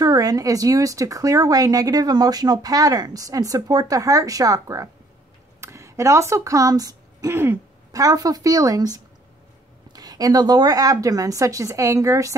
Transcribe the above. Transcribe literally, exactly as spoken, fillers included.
Is used to clear away negative emotional patterns and support the heart chakra. It also calms powerful feelings in the lower abdomen, such as anger,